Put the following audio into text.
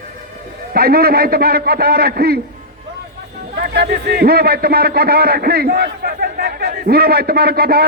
তাই নুর ভাই তোমার কথা রাখছি, নুর ভাই তোমার কথা রাখছি, নুর ভাই তোমার কথা।